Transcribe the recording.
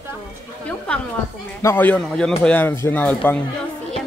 Yo un pan no voy a comer. No, yo no soy aficionado al pan. Yo sí, a